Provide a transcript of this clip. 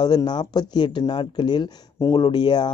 அதாவது 48 நாட்களில் உங்களுடைய.